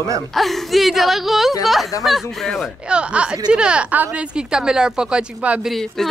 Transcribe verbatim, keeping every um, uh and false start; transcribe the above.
Mesmo. Gente, ela gostou. Dá mais um pra ela. Eu, a, tira, abre esse aqui que tá melhor o pacotinho pra abrir.